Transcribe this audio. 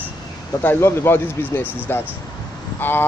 That I love about this business is that.